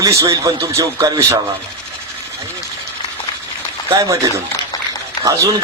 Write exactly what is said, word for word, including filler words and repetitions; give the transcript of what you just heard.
Police होईल, पण तुमचे उपकार विसरणार नाही. काय मत आहे तुमचं अजून?